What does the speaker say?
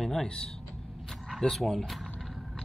Nice. This one.